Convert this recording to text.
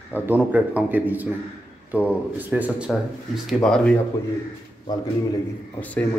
दोनों प्लेटफॉर्म के बीच में, तो स्पेस अच्छा है। इसके बाहर भी आपको ये बालकनी मिलेगी और सेम।